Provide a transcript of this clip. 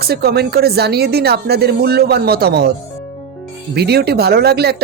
Comment করে জানিয়ে দিন আপনাদের মূল্যবান মতামত। ভিডিওটি ভালো লাগলে একটা